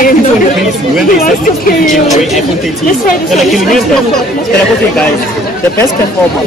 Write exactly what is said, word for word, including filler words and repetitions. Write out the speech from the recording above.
People went crazy when they said next to give away iPhone thirteen. They're like, can you hear that? They're like, okay guys, the best performer.